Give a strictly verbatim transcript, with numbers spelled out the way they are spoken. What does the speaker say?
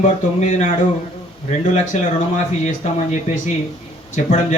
November తొమ్మిది నాడు రెండు లక్షల రుణమాఫీ చేస్తామని చెప్పేసి చెప్పడం.